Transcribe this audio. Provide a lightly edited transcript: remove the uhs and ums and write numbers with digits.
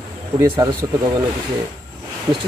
ଓଡ଼ିଆ ସାରସ୍ୱତ ଭବନକୁ ସେ ନିଶ୍ଚିତ।